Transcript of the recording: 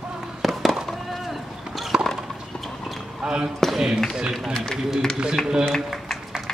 Out game, set match to Sigler.